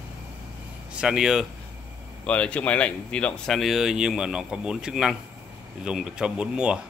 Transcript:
Sanyo, gọi là chiếc máy lạnh di động Sanyo nhưng mà nó có 4 chức năng, dùng được cho 4 mùa.